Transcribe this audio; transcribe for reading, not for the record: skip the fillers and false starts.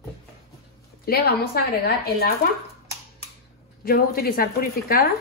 Le vamos a agregar el agua. Yo voy a utilizar purificada.